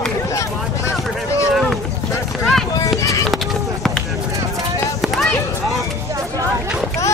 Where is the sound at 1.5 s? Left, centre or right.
Centre.